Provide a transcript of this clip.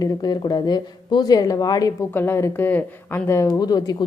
இருக்கவே கூடாது. பூஜை அறையில் வாடிய பூக்கள்லாம் இருக்குது, அந்த ஊதுவத்தி.